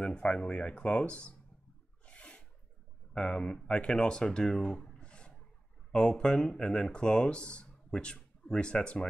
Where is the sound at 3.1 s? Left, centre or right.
Centre.